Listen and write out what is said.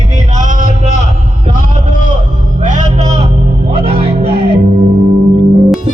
ఇది నా ఆట కాదు, వేట మొదలైంది.